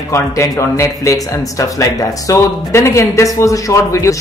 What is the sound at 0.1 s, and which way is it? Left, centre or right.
Speech, left.